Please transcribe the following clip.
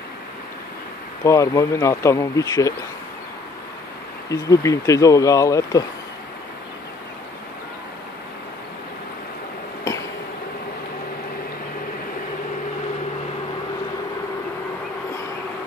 Par momenata, ono, bit će izgubim te iz ovoga, ali eto.